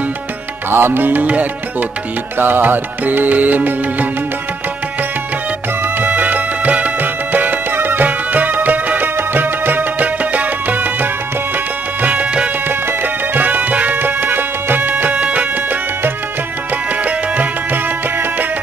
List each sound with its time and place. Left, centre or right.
0.7 s music: right
2.3 s music: right
5.9 s music: right
12.6 s music: right